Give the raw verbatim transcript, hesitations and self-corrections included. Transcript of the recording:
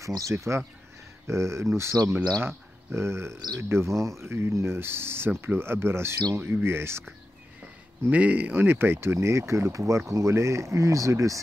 Francs C F A, euh, nous sommes là euh, devant une simple aberration ubuesque. Mais on n'est pas étonné que le pouvoir congolais use de